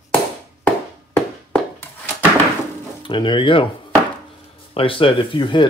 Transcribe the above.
And there you go. Like I said, if you hit